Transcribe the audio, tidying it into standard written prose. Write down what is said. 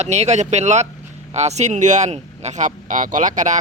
นี้ก็จะเป็นล็อต สิ้นเดือนนะครับกรกฎา